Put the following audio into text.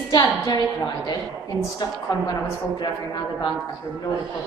Dad, Derek Ryder, in Stockholm when I was photographing another band, I heard.